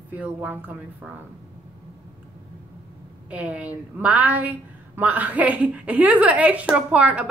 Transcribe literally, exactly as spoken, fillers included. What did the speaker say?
Feel where I'm coming from. And my, my, okay, here's an extra part about.